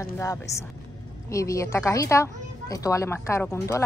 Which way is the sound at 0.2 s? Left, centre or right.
Centre.